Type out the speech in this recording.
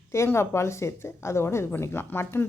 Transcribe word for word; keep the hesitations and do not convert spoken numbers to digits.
தேங்காய் பால் சேர்த்து அதோடு இது பண்ணிக்கலாம். மட்டன்.